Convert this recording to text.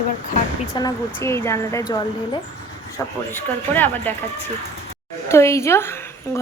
এবার খাট বিছানা গুছিয়ে এই জানলাটায় জল ঢেলে সব পরিষ্কার করে আবার দেখাচ্ছি। তো এই যে।